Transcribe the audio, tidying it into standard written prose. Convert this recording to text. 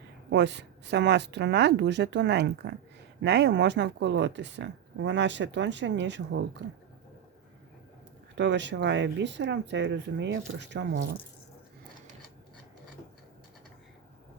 Ось, сама струна дуже тоненька, нею можна вколотися. Вона ще тонша, ніж голка. Хто вишиває бісером, цей розуміє, про що мова.